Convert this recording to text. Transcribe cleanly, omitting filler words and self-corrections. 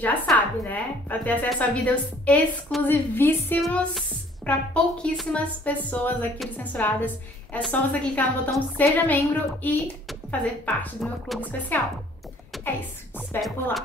Já sabe, né? Para ter acesso a vídeos exclusivíssimos para pouquíssimas pessoas aqui do Censuradas, é só você clicar no botão Seja Membro e fazer parte do meu clube especial. É isso, te espero por lá.